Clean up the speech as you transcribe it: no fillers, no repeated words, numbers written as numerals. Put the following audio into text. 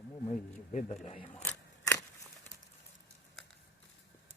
Тому ми її видаляємо.